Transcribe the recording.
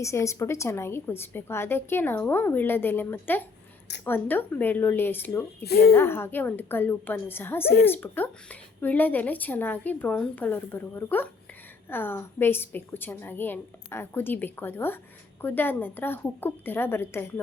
ಸೇರಿಸ್ಬಿಟ್ಟು ಚೆನ್ನಾಗಿ ಕುದಿಸ್ಬೇಕು. ಅದಕ್ಕೆ ನಾವು ವೀಳ್ಯದೆಲೆ ಮತ್ತು ಒಂದು ಬೆಳ್ಳುಳ್ಳಿ ಎಸಳು ಇದೆಯಲ್ಲ, ಹಾಗೆ ಒಂದು ಕಲ್ಲು ಉಪ್ಪನ್ನು ಸಹ ಸೇರಿಸ್ಬಿಟ್ಟು ವೀಳ್ಯದೆಲೆ ಚೆನ್ನಾಗಿ ಬ್ರೌನ್ ಕಲರ್ ಬರೋವರೆಗೂ ಬೇಯಿಸಬೇಕು. ಚೆನ್ನಾಗಿ ಕುದಿಬೇಕು. ಅದು ಕುದ್ದಾದ ನಂತರ ಉಕ್ಕುಕ್ ಥರ ಬರುತ್ತೆ.